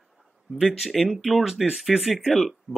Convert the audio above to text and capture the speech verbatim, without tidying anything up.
which includes this physical